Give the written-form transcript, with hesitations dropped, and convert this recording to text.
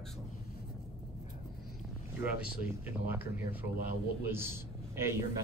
Excellent. You were obviously in the locker room here for a while. What was, A, your